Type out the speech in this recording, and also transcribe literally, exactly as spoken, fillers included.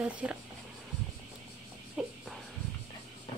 ちら。はい。